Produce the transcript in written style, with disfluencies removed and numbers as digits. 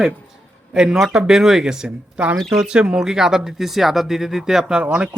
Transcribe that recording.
এই নটটা বের হয়ে গেছে। তো আমি তো হচ্ছে মুরগিকে আদার দিতেছি, আদার দিতে দিতে আপনার অনেক।